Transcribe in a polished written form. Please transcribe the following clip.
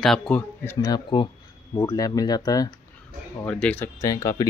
आपको इसमें आपको बूट लैम्प मिल जाता है और देख सकते हैं काफ़ी।